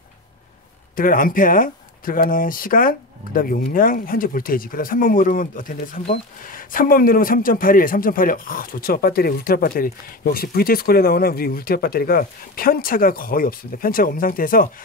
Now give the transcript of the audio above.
들어가는 암페어, 들어가는 시간, 그 다음 용량, 현재 voltage. 그 다음 3번 누르면 어떻게 돼요? 3번? 3번 누르면 3.81, 3.81. 아, 좋죠. 배터리, 울트라 배터리. 역시 VTS 코리아 나오는 우리 울트라 배터리가 편차가 거의 없습니다. 편차가 없는 상태에서.